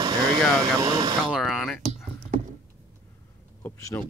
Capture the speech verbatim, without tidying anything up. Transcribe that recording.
There we go. Got a little color on it. Hope there's no